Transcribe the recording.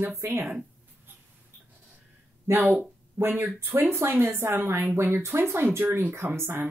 The fan. Now, when your twin flame is online, when your twin flame journey comes